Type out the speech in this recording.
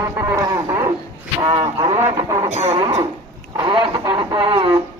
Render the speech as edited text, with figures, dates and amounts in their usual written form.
అంటే అలవాటు పడిపోయి.